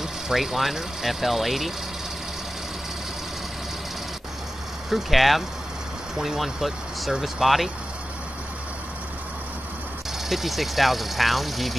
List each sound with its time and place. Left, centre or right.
0.0 s speech: centre
4.8 s speech: centre
10.3 s speech: centre